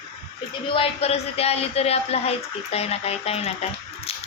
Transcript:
किती बी वाईट परिस्थिती आली तरी आपलं आहेच की काही ना काय, काही ना काय.